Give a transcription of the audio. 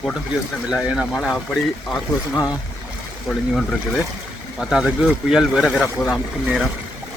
போட்டும் பிரயோசனம் இல்லை. ஏன்னா மழை அப்படி ஆக்ரோஷமாக பொழிஞ்சு கொண்டு இருக்குது. பத்தாததுக்கு புயல் வேற வேற போதாம் இந்நேரம்.